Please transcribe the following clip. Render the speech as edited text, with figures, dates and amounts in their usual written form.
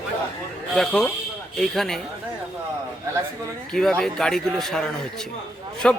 দেখো এইখানে কিভাবে গাড়িগুলো সারানো হচ্ছে সব।